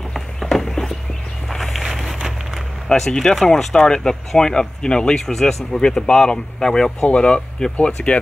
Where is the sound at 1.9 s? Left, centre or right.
Centre.